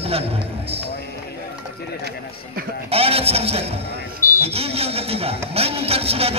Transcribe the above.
19. Oret Samsung di game yang ketiga mainkan sudah.